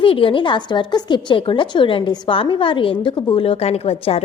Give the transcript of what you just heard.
వీడియోని లాస్ట్ వరకు స్కిప్ చేయకుండా చూడండి. స్వామివారు ఎందుకు భూలోకానికి వచ్చారు?